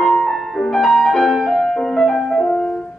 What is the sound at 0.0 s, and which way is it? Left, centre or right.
Music, centre.